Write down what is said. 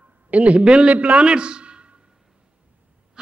In heavenly planets.